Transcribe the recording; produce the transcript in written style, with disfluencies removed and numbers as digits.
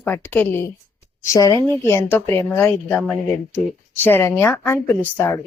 పట్టుకెళ్ళి శరణ్యకి ఎంతో ప్రేమగా ఇద్దామని వెళ్తూ శరణ్య అని పిలుస్తాడు.